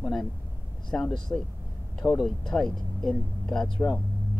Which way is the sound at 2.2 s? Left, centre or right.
Centre.